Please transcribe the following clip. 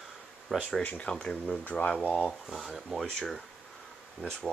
Restoration company removed drywall, got moisture in this wall.